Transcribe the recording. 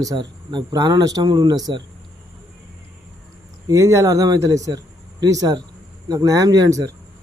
Sir. నాకు ప్రాణ నష్టం కూడా ఉన్నది సార్. ఏం చేయాలో అర్థమవుతలేదు sir. Please sir, నాకు న్యాయం చేయండి సార్.